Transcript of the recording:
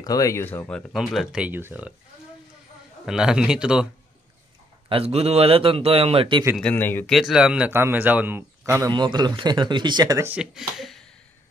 ખવાઈ ગયું છે અમારે, કમ્પ્લીટ થઈ ગયું છે હવે. અને આ મિત્રો, આજ ગુરુવાર હતો ને તોય અમારે ટિફિન કરી નાખ્યું. કેટલા અમને કામે જવાનું, કામે મોકલવાનો વિચાર છે.